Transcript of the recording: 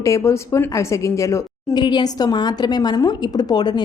Table spoon అవిసె గింజలు. ఇంగ్రీడియంట్స్తో మాత్రమే మనము ఇప్పుడు పౌడర్ని